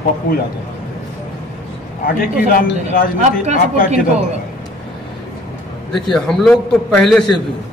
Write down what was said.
पप्पू यादव। आगे की राजनीति आपका सपोर्ट किनको होगा? देखिए, हम लोग तो पहले से भी।